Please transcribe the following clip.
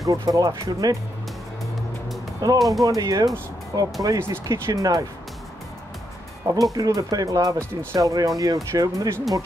Good for a laugh, shouldn't it? And all I'm going to use, oh please, this kitchen knife. I've looked at other people harvesting celery on YouTube and there isn't much